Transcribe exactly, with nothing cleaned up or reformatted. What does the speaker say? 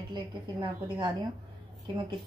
लेके फिर मैं आपको दिखा रही हूँ कि मैं कितनी।